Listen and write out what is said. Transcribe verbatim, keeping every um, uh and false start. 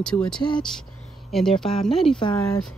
To attach, and they're five ninety-five.